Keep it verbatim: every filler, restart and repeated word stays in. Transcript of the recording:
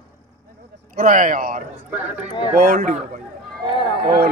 अरे यार बोल्ड हो भाई।